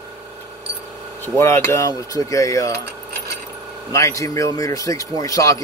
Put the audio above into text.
So what I done was took a 19 millimeter 6-point socket.